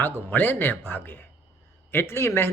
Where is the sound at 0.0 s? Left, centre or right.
Left.